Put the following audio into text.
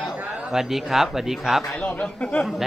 สวัสดีครับสวัสดีครับ